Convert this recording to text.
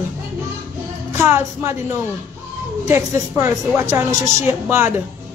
Call somebody now. Text this person. Watch out now she shape bad.